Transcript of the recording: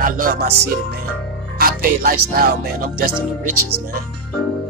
I love my city, man. I pay lifestyle, man. I'm destined to riches, man.